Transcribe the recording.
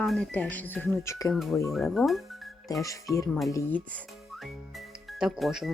Теж з гнучким виливом, теж фірма Leeds. Також.